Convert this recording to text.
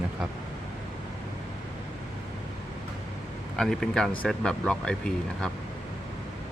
นะครับ อันนี้เป็นการเซตแบบบล็อก IP นะครับ